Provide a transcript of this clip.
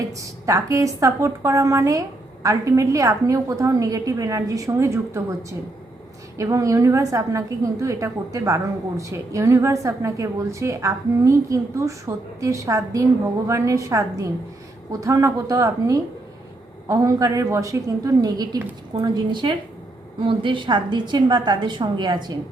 তাকে সাপোর্ট করা মানে আলটিমেটলি আপনিও কোথাও নেগেটিভ এনার্জির সঙ্গে যুক্ত হচ্ছেন এবং ইউনিভার্স আপনাকে কিন্তু এটা করতে বারণ করছে। ইউনিভার্স আপনাকে বলছে আপনি কিন্তু সত্যের সাথ দিন, ভগবানের সাথ দিন। কোথাও না কোথাও আপনি অহংকারের বশে কিন্তু নেগেটিভ কোনো জিনিসের মধ্যে সাথ দিচ্ছেন বা তাদের সঙ্গে আছেন।